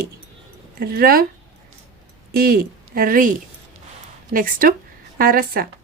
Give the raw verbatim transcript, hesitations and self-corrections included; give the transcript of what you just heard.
ರ ಇ ರಿ. ನೆಕ್ಸ್ಟು ಅರಸ.